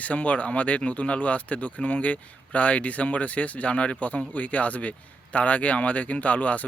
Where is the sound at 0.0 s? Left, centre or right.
Left.